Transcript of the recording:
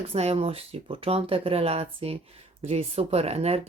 Znajomości, początek relacji, gdzieś super energia.